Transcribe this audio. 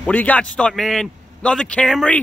What do you got, stuntman? Another Camry?